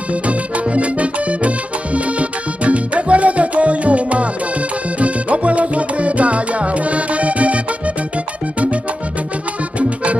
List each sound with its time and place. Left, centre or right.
0.3 s music: right